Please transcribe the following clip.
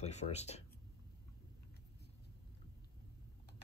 Play first.